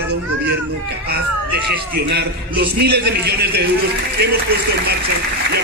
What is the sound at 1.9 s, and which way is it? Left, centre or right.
A man's voice, right.